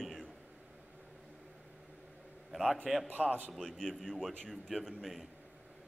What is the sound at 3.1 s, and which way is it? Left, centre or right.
Speech, right.